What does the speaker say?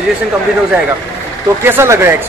Graduation complete हो जाएगा, तो कैसा लग रहा है?